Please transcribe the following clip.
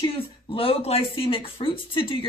Choose low glycemic fruits to do your